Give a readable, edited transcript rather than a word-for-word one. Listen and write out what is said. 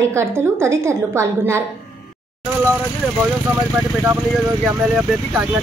కార్యకర్తలు తదితరులు పాల్గొన్నారు. నేను బహుజన సమాజ్ పార్టీ పిఠాపురం నియోజకవర్గ ఎమ్మెల్యే అభ్యర్థి కాకినాడ.